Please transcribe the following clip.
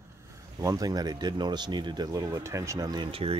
The one thing that I did notice needed a little attention on the interior.